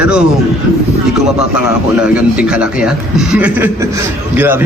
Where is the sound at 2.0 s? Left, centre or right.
Centre.